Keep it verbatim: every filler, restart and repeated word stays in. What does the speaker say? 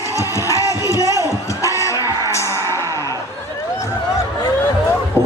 แตกอีกแล้วแตก